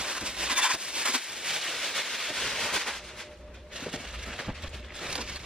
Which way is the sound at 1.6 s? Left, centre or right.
Centre.